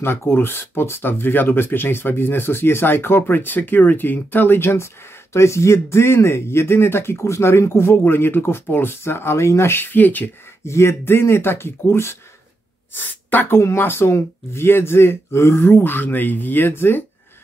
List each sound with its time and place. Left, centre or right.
0.0 s speech: left
5.3 s speech: left
10.6 s speech: left
12.9 s speech: left
13.6 s speech: left